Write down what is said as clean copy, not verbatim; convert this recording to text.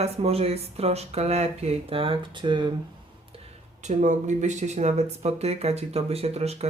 Może jest troszkę lepiej, tak? Czy moglibyście się nawet spotykać i to by się troszkę